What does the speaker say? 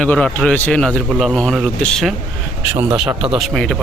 8 রয়েছে নাজিরপুর লালমোহনের উদ্দেশ্যে সন্ধ্যা 7টা 10 মিনিটে।